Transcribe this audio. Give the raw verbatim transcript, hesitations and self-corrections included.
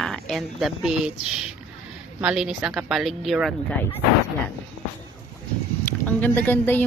And the beach. Malinis ang kapaligiran, guys. Yan. Ang ganda-ganda yung